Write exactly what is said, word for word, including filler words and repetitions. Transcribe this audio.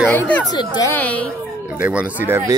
Maybe today. If they want to see that video.